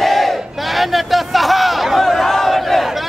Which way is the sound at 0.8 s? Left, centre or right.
Centre.